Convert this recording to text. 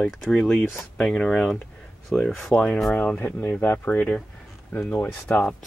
Like three leaves banging around, so they were flying around, hitting the evaporator, and the noise stopped.